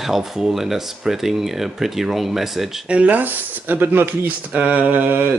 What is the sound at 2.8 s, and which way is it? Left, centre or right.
Speech, right.